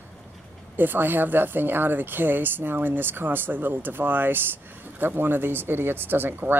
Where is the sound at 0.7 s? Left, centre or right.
Right.